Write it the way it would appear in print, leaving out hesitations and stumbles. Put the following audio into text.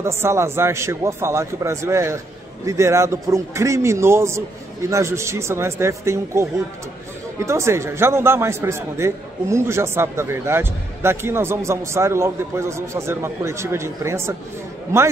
Salazar chegou a falar que o Brasil é liderado por um criminoso e na justiça, no STF, tem um corrupto. Então, ou seja, já não dá mais para esconder, o mundo já sabe da verdade. Daqui nós vamos almoçar e logo depois nós vamos fazer uma coletiva de imprensa. Mais